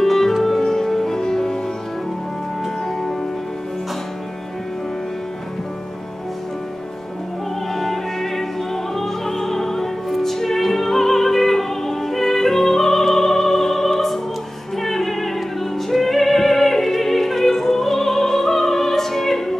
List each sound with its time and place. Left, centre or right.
0.0 s music: centre
2.6 s music: centre
7.7 s opera: centre
10.2 s music: centre